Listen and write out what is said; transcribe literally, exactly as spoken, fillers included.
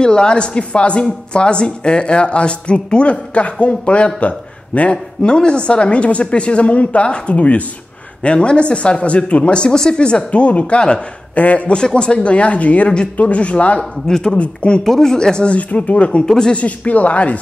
Pilares que fazem, fazem é, é, a estrutura ficar completa, né? Não necessariamente você precisa montar tudo isso, né? Não é necessário fazer tudo, mas se você fizer tudo, cara, é, você consegue ganhar dinheiro de todos os lados, de todo, com todas essas estruturas, com todos esses pilares.